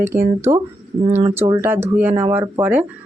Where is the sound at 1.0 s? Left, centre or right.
Right.